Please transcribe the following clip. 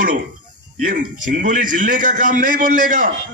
बोलो, ये हिंगोली जिले का काम नहीं बोलने का।